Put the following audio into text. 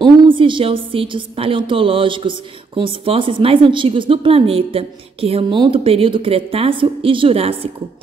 11 geossítios paleontológicos com os fósseis mais antigos no planeta, que remontam o período Cretáceo e Jurássico.